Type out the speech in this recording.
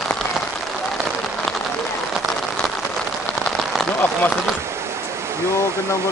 Nu, acum se duce. Eu când am